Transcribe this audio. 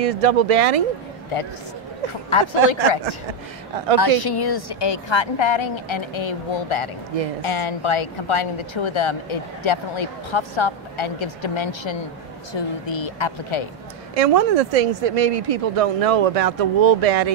Use double batting? That's absolutely correct. Okay. She used a cotton batting and a wool batting. Yes. And by combining the two of them, it definitely puffs up and gives dimension to the applique. And one of the things that maybe people don't know about the wool batting